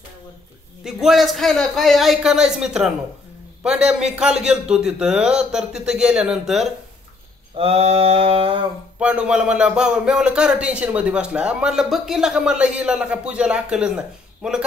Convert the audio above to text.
ती गोळ्याच खायला काय ऐका नाहीच मित्रांनो. पण मी काल गेलतो तिथं, तर तिथं गेल्यानंतर पांडू मला म्हणला, बाबा, मी म्हणलं का टेन्शन मध्ये बसला? म्हणलं बघ केला का, म्हणलं हिला का पूजाला अक्कलच नाही. म्हणलं.